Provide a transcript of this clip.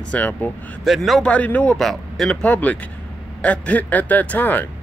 Example that nobody knew about in the public at that time.